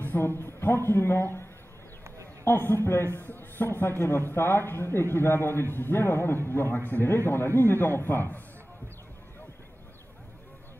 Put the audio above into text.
Saute tranquillement en souplesse son cinquième obstacle et qui va aborder le sixième avant de pouvoir accélérer dans la ligne d'en face.